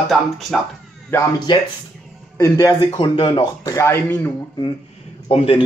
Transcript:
Verdammt knapp. Wir haben jetzt in der Sekunde noch 3 Minuten, um den